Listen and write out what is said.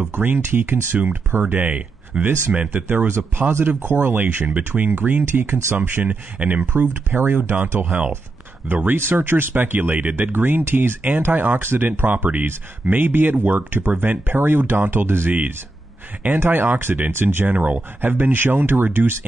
Of green tea consumed per day. This meant that there was a positive correlation between green tea consumption and improved periodontal health. The researchers speculated that green tea's antioxidant properties may be at work to prevent periodontal disease. Antioxidants in general have been shown to reduce